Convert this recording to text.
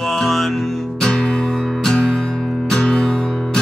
One.